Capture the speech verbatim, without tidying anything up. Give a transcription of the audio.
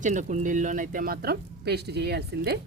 చిన్న కుండీల్లోనైతే మాత్రం పేస్ట్ చేయాల్సిందే.